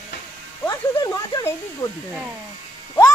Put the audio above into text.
ও শুধু নজর এদিক ওদিক। ও।